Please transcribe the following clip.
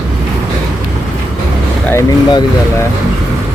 Timing बघ झाला आहे.